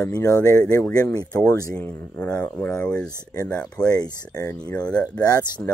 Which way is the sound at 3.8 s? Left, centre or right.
Left.